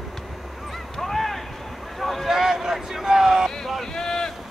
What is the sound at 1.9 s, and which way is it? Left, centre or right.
Boat, centre.